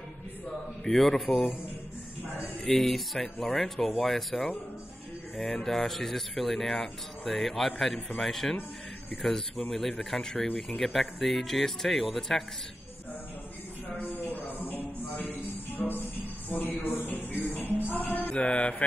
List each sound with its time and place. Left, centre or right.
0.8 s speech: centre
2.6 s speech: centre
13.9 s a sound: left
15.8 s speech: left
16.4 s a man's voice: left
16.8 s music: left
18.3 s mantra: left